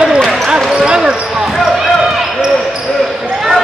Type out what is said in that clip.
Other way. Other.